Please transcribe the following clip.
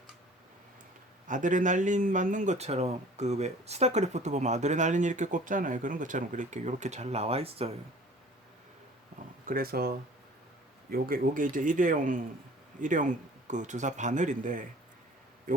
아드레날린 맞는 것처럼 그 왜 스타크래프트 보면 아드레날린 이렇게 꼽잖아요. 그런 것처럼 그렇게 요렇게 잘 나와 있어요. 그래서 요게 이제 일회용 그 주사 바늘인데.